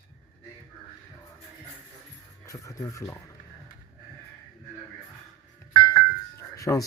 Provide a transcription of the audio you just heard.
这肯定是老的。上次。